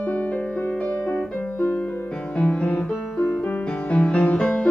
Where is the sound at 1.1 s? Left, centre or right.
Left.